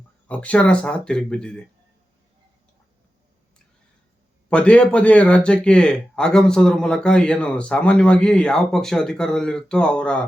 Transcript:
ಅಕ್ಷರ ಸಹ ತಿರುಗಿ ಬಿದ್ದಿದೆ. ಪದೇ ಪದೇ ರಾಜ್ಯಕ್ಕೆ ಆಗಮಿಸೋದ್ರ ಮೂಲಕ ಏನು ಸಾಮಾನ್ಯವಾಗಿ ಯಾವ ಪಕ್ಷ ಅಧಿಕಾರದಲ್ಲಿರುತ್ತೋ ಅವರ.